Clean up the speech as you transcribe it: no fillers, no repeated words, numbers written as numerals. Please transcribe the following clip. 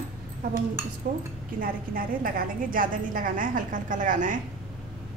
अब हम इसको किनारे किनारे लगा लेंगे, ज़्यादा नहीं लगाना है, हल्का हल्का लगाना है।